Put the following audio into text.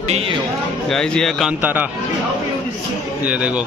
Guys ये है कांतारा, ये देखो।